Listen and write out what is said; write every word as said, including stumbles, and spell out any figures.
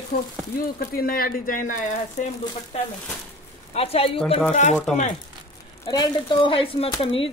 देखो यू कति नया डिजाइन आया है सेम दुपट्टा में। अच्छा you contrast में रेड तो है इसमें कमीज।